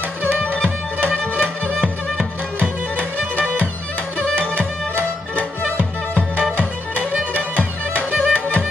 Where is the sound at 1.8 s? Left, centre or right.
Right.